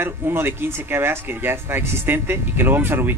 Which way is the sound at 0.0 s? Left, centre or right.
Right.